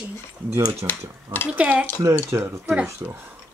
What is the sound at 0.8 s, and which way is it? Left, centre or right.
Stir, right.